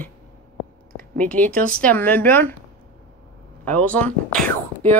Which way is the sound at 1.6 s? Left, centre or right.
Right.